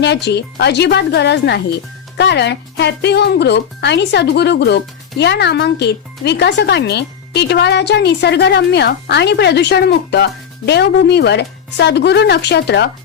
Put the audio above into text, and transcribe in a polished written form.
याची अजिबात गरज नाही, कारण happy home group आणि सद्गुरू ग्रुप या नामांकित विकासकांनी टिटवाळ्याच्या निसर्गरम्य आणि प्रदूषणमुक्त देवभूमीवर सद्गुरू नक्षत्र.